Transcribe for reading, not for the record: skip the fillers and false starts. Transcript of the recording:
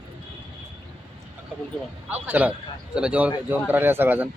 चला चला, जेवण जेवण करायला या सगळ्याजण.